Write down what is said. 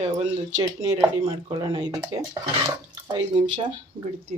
ಒಂದು ಚಟ್ನಿ ರೆಡಿ ಮಾಡ್ಕೊಳ್ಳೋಣ. ಇದಕ್ಕೆ 5 ನಿಮಿಷ ಬಿಡ್ತೀನಿ.